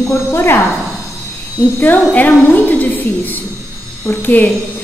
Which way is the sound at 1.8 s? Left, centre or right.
Left.